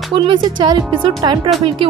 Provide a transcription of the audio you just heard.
उनमें से 4 episode time travel के।